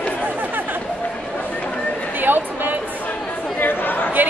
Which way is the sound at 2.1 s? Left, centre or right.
Right.